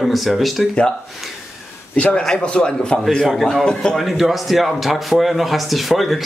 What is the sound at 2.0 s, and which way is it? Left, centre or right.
A man's voice, left.